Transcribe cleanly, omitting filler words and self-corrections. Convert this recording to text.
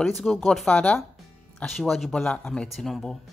Political godfather, Asiwaju Bola Ahmed Tinubu.